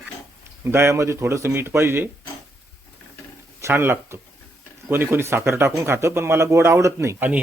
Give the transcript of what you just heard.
दह्यामध्ये थोडंसं मीठ पाहिजे, छान लागतं. कोणी कोणी साखर टाकून खातं, पण मला गोड आवडत नाही. आणि.